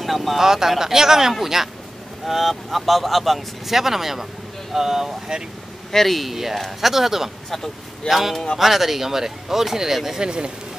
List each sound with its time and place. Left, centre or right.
0.0 s speech: centre
0.4 s speech: centre
2.2 s speech: centre
5.9 s speech: centre
6.3 s speech: centre
10.2 s speech: right